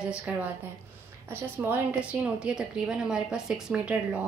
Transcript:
करवाते हैं। अच्छा, स्मॉल इंटेस्टीन होती है तकरीबन हमारे पास 6 मीटर लॉन्ग।